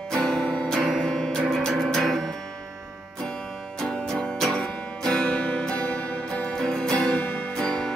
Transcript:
(no speech)